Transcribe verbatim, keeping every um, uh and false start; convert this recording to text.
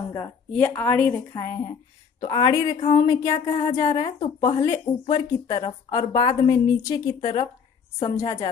ये आड़ी रेखाएं हैं। तो आड़ी रेखाओं में क्या कहा जा रहा है, तो पहले ऊपर की तरफ और बाद में नीचे की तरफ समझा जाता।